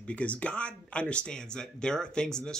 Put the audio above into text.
Because God understands that there are things in this